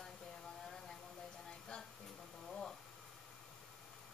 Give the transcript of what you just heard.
なければならない問題じゃないかっていうことを。